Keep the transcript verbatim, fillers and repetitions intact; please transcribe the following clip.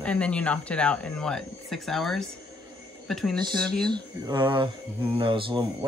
And then you knocked it out in what, six hours between the two of you? Uh, no, it's a little.